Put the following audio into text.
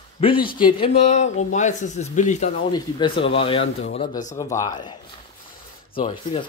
Billig geht immer und meistens ist billig dann auch nicht die bessere Variante oder bessere Wahl. So, ich bin jetzt